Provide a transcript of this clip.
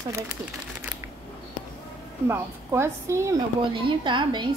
Essa daqui. Bom, ficou assim, meu bolinho, tá? Bem